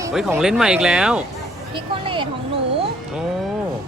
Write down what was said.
เฮ้ยของเล่นใหม่อีกแล้ว พิโคเลตของหนู โอ้